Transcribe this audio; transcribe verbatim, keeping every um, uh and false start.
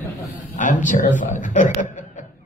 I'm terrified.